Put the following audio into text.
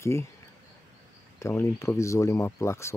Aqui. Então ele improvisou ali uma placa.